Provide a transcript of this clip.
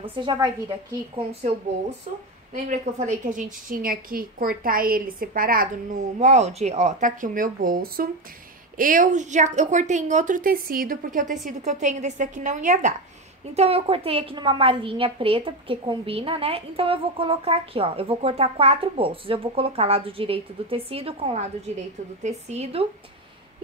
Você já vai vir aqui com o seu bolso. Lembra que eu falei que a gente tinha que cortar ele separado no molde? Ó, tá aqui o meu bolso. Eu cortei em outro tecido, porque o tecido que eu tenho desse daqui não ia dar. Então, eu cortei aqui numa malinha preta, porque combina, né? Então, eu vou colocar aqui, ó, eu vou cortar 4 bolsos. Eu vou colocar lado direito do tecido com lado direito do tecido.